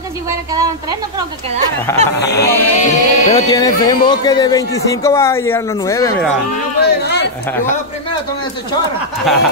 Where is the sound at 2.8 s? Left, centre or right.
Left.